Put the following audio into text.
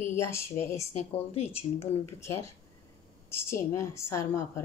Yaş ve esnek olduğu için bunu büker, çiçeğime sarma yaparım.